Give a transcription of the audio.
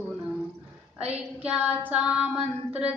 ऐक्याचा मंत्र.